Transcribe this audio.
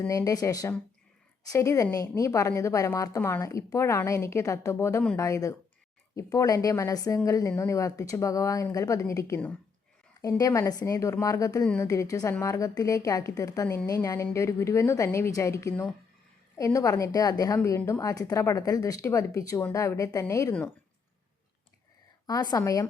ഇരുന്നതിന്റെ ശേഷം, ശരി തന്നെ, നീ പറഞ്ഞത് പരമാർത്ഥമാണ്. ഇപ്പോഴാണ് എനിക്ക് തത്വബോധമുണ്ടായത്. ഇപ്പോൾ എന്റെ മനസ്സെങ്കൽ നിന്നു നിവർത്തിച്ചു ഭഗവാനിങ്കൽ പതിഞ്ഞിരിക്കുന്നു. എന്റെ മനസ്സിനെ ദുർമാർഗത്തിൽ നിന്നു തിരിച്ചു സന്മാർഗത്തിലേക്കാക്കി തീർത്ത നിന്നെ ഞാൻ എന്റെ ഒരു ഗുരുവെന്നു തന്നെ വിചാരിക്കുന്നു എന്ന് പറഞ്ഞിട്ട് അദ്ദേഹം വീണ്ടും ആ ചിത്രപടത്തിൽ ദൃഷ്ടി പതിപ്പിച്ചുകൊണ്ട് അവിടെ തന്നെ ഇരുന്നു. ആ സമയം.